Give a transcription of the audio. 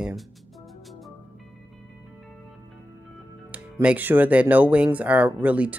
Make sure that no wings are really